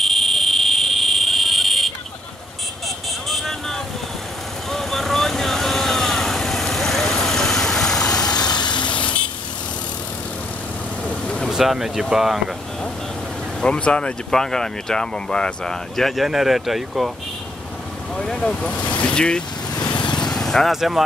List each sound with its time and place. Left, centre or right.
0.0 s a sound: centre
3.3 s vehicle: centre
8.4 s vehicle: left
11.1 s vehicle: centre
11.5 s speech: centre
13.6 s speech: centre
18.1 s speech: centre
19.7 s vehicle: left
20.0 s vehicle: centre